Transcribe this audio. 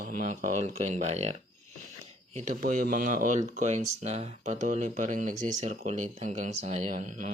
Mga ka-old coin buyer. Ito po yung mga old coins na patuloy pa rin nagsisirculate hanggang sa ngayon.